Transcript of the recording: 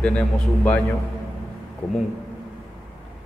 Tenemos un baño común.